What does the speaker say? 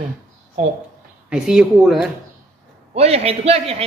6 ให้สี่คู่เลย โอ้ย ให้เพื่อที่ให้